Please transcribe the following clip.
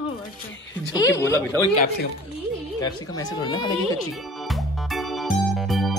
जो कि बोला भी था वो कैप्सिकम, कैप्सिकम ऐसे थोड़ी ना खाने की कच्ची।